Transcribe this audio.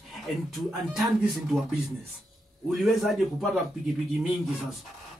And turn this into a business? Uliwezaje kupata pikipiki mingi sasa?